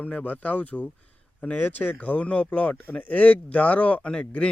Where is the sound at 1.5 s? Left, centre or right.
Left.